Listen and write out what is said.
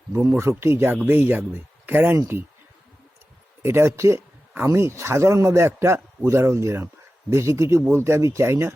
ব্রহ্মশক্তি জাগবেই জাগবে, গ্যারান্টি। এটা হচ্ছে আমি সাধারণভাবে একটা উদাহরণ দিলাম, বেশি কিছু বলতে আমি চাই না।